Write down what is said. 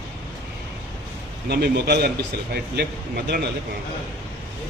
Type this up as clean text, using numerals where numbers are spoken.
నా మీ ముఖాలు కనిపిస్తలేదు. రైట్, లెఫ్ట్, మధ్యలో లెఫ్ట్.